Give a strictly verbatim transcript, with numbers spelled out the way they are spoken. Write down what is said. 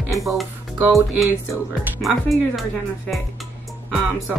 in both gold and silver. My fingers are kind of fat, um, so.